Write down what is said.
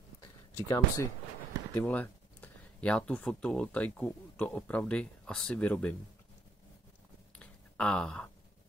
Říkám si, ty vole, já tu fotovoltaiku doopravdy asi vyrobím. A